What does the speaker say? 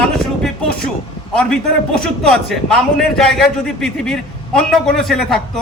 মানুষরূপী পশু, ওর ভিতরে পশুত্ব আছে। মামুনের জায়গায় যদি পৃথিবীর অন্য কোনো ছেলে থাকতো।